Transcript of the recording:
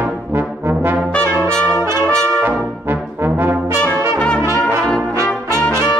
(no speech)